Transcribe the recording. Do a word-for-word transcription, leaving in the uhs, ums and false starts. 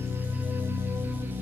(no speech)